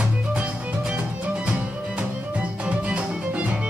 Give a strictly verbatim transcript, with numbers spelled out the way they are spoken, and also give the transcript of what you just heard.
(no speech)